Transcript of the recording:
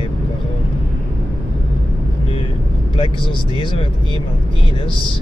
Ik waarom. Nu, op plekken zoals deze waar het eenmaal 1 is,